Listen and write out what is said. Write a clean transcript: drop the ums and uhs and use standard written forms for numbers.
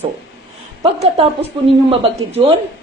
Pagkatapos po ninyong mabanggit yun,